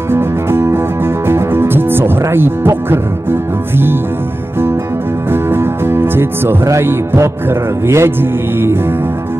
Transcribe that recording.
Ti, co hrají pokr, ví. Ti, co hrají pokr, vědí.